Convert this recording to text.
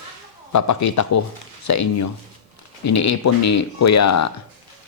Papakita ko sa inyo. Iniipon ni Kuya.